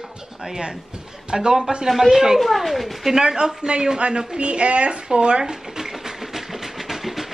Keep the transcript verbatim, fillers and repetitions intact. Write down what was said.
Ayan. Agawan pa sila mag-shake. Tinurn off na yung ano, P S four.